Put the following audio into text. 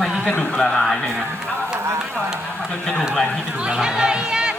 ไปที่กระดูกละลายเลยนะ กระดูกอะไรที่กระดูกละลายได้